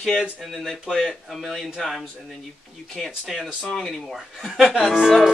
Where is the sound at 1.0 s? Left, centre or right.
Centre.